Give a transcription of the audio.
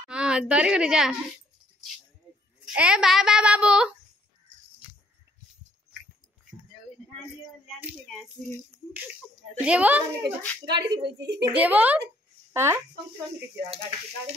ହଁ, ଧରି କରି ଯା। ଏ ବାଏ ବାଏ ବାବୁ। ଯିବ? ଯିବ? ହଁ?